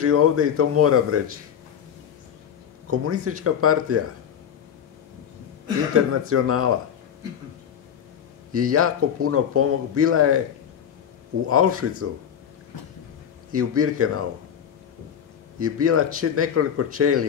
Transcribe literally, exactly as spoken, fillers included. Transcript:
Ovde i to moram reći. Komunistička partija Internacionala je jako puno pomogla, bila je u Auschwitzu i u Birkenau, je bila nekoliko ćelija.